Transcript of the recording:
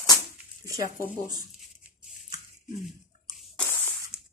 Siya kubos.